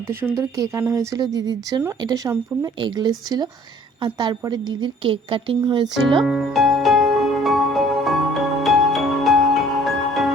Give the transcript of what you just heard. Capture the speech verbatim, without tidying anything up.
এত সুন্দর কেক আনা হয়েছিল দিদির জন্য, এটা সম্পূর্ণ এগলেস ছিল। আর তারপরে দিদির কেক কাটিং হয়েছিল।